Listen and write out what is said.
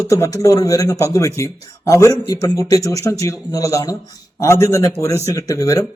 മറ്റുള്ളവരുടെ വിവരങ്ങൾ പങ്കുവെക്കുകയും അവരും ഈ പെൺകുട്ടിയെ ചൂഷണം ചെയ്തു എന്നുള്ളതാണ് ആദ്യം തന്നെ പോലീസിന് കിട്ടിയ വിവരം.